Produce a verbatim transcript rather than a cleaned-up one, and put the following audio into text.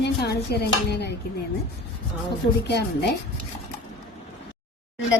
ഞാൻ കാണിച്ചു തരാം എങ്ങനെയാണ് കഴിക്കുന്നതെന്ന്. അപ്പോൾ കുടിക്കാറുണ്ടേ.